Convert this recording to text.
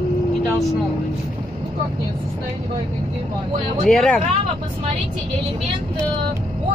Не должно быть. Ну как нет, состояние войны, где мать? Ой, а вот Вера. Направо, посмотрите, элемент.